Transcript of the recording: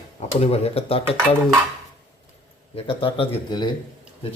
आपण हे बघा, एका ताटात काढून एका ताटात घेतलेले.